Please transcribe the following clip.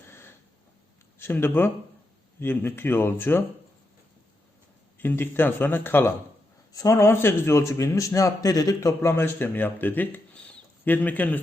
Şimdi bu 22 yolcu indikten sonra kalan. Sonra 18 yolcu binmiş. Ne yap ne dedik? Toplama işlemi yap dedik. 22'nin.